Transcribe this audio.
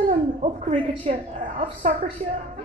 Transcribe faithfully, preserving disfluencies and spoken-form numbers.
Een opkrikkertje, eh, afzakkertje.